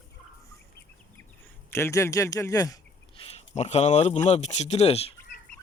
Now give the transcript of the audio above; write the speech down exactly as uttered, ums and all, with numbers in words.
Gel gel gel gel gel. Makarnaları bunlar bitirdiler.